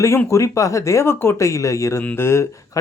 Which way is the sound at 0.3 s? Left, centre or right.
Left.